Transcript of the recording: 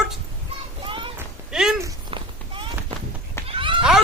In. Out.